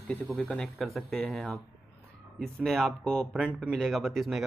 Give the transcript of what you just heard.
किसी को भी कनेक्ट कर सकते हैं आप। इसमें आपको फ्रंट पे मिलेगा 32 मेगा।